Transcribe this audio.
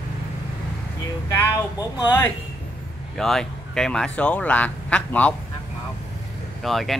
Chiều cao 40. Rồi, cây mã số là H1. H1. Rồi cây.